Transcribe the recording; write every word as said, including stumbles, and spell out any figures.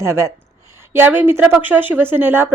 द्याव्यात. यावेळी मित्रपक्ष शिवसेनेला.